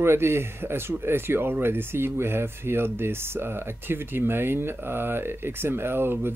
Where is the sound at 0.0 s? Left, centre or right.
Right.